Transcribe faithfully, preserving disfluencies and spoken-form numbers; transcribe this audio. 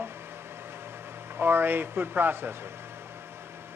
or a food processor.